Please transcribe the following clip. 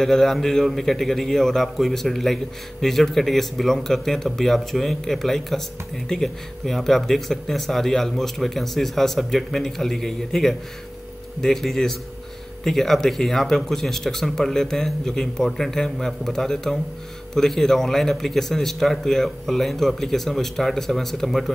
अगर अनरिजर्व में कैटेगरी है और आप कोई भी like reserve category से बिलोंग करते हैं तब भी आप जो है अप्लाई कर सकते हैं, ठीक है। तो यहाँ पे आप देख सकते हैं सारी ऑलमोस्ट वैकेंसीज हर सब्जेक्ट में निकाली गई है, ठीक है, देख लीजिए इस, ठीक है। अब देखिए यहाँ पे हम कुछ इंस्ट्रक्शन पढ़ लेते हैं जो कि इंपॉर्टेंट है, मैं आपको बता देता हूँ। तो देखिए the online application start to online तो एप्लीकेशन वो स्टार्ट है 7 सितंबर।